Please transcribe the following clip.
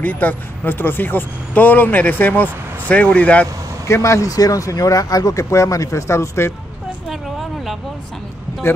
Nuestros hijos, todos los merecemos seguridad. ¿Qué más le hicieron, señora? Algo que pueda manifestar usted. Pues me robaron la bolsa, mi todo.